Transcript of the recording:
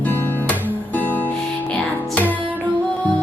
อยากจะรู้